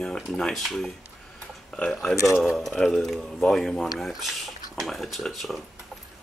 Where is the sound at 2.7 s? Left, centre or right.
Centre.